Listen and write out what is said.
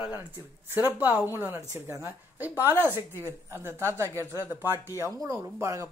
அழகாக நடிச்சிருக்கு, சிறப்பாக அவங்களும் நடிச்சிருக்காங்க. அதே பாலாசக்திவேல் அந்த தாத்தா கேட்ட அந்த பாட்டி அவங்களும் ரொம்ப அழகாக.